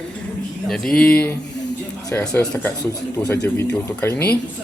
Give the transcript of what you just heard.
Jadi saya rasa setakat itu saja video untuk kali ini.